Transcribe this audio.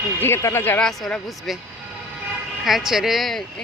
জিগাতলা যারা আছে ওরা বুঝবে। খাচ্ছে রে।